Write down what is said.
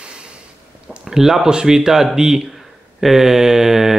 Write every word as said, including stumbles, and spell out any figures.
La possibilità di eh,